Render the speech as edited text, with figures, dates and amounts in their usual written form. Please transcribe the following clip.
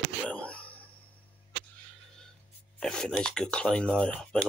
Well, everything needs a good clean though. I've been